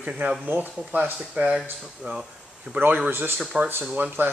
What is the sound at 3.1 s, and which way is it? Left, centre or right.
Speech, right.